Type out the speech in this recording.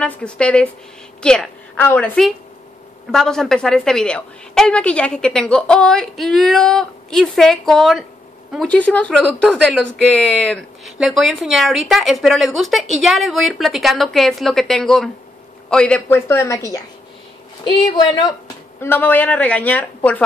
Que ustedes quieran. Ahora sí, vamos a empezar este video. El maquillaje que tengo hoy lo hice con muchísimos productos de los que les voy a enseñar ahorita. Espero les guste y ya les voy a ir platicando qué es lo que tengo hoy de puesto de maquillaje. Y bueno, no me vayan a regañar, por favor.